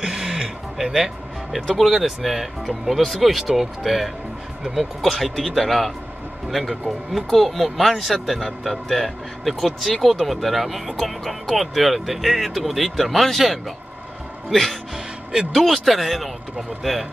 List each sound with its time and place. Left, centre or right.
0.0 s a sound: centre
0.8 s speech: centre
1.7 s speech: centre